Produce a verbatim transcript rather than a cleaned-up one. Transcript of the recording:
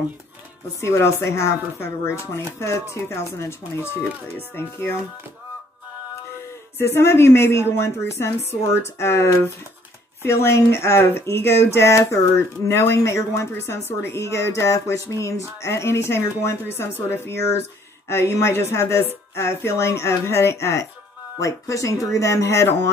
Let's see what else they have for February twenty-fifth, two thousand twenty-two, please. Thank you. So some of you may be going through some sort of feeling of ego death, or knowing that you're going through some sort of ego death, which means anytime you're going through some sort of fears, uh, you might just have this uh, feeling of heading, uh, like pushing through them head on.